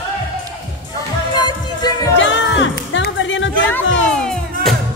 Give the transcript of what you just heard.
Ya, estamos perdiendo tiempo.